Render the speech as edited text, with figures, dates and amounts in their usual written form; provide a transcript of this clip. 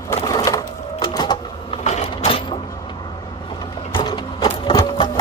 (no speech)